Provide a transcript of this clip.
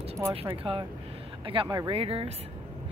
To wash my car. I got my Raiders.